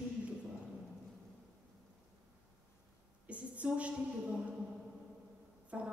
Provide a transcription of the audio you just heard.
Still geworden. Es ist so still geworden.